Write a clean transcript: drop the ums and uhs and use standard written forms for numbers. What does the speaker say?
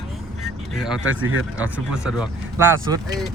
เออเอาแต่สิเฮ็ดเอาสุภสะดวก ล่าสุด